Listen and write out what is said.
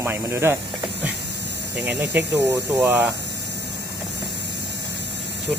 ใหม่มาดูด้วย ยังไงต้องเช็คดูตัว ชุด